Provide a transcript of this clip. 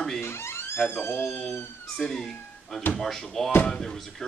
Army had the whole city under martial law. There was a curfew.